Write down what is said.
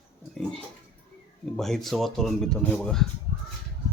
आणि बाहेरचं वातावरण मित्रांनो हे बघा.